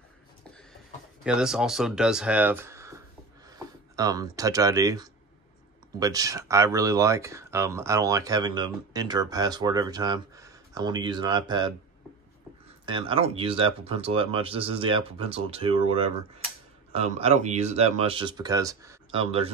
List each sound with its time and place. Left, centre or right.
1.2 s speech: centre
12.8 s speech: centre